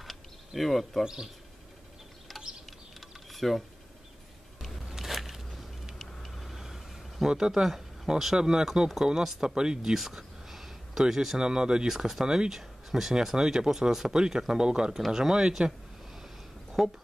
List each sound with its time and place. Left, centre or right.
0.6 s speech: centre
1.0 s speech: centre
3.3 s typing: centre
4.6 s a sound: centre
7.2 s speech: centre
9.6 s speech: centre
9.9 s a sound: centre
11.3 s speech: right
11.9 s speech: centre
15.0 s speech: centre
16.8 s speech: centre